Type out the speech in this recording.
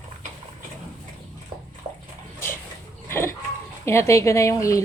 Pinatay ko na yung ilaw.